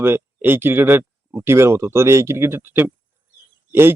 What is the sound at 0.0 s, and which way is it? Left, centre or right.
Speech, right.